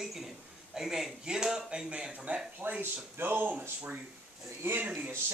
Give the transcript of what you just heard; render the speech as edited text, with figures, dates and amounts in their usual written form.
It. Amen. Get up, amen, from that place of dullness where the enemy has